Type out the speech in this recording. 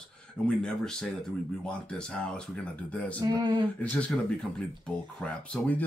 And we never say that we want this house, we're gonna do this. And it's just gonna be complete bull crap. So we